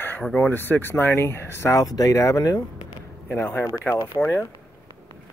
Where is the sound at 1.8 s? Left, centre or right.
Left.